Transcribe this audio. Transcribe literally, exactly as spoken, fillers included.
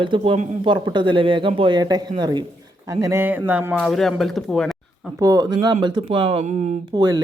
അമ്പലത്തിൽ പോകാൻ പുറപ്പെട്ടതല്ലേ, വേഗം പോയേട്ടെ എന്നറിയും. അങ്ങനെ നമ്മ അവർ അമ്പലത്തിൽ പോവാണ്. അപ്പോൾ നിങ്ങൾ അമ്പലത്തിൽ പോകാൻ പോവല്ലേ?